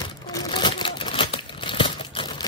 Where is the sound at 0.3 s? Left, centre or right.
Centre.